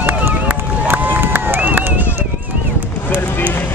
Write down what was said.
50.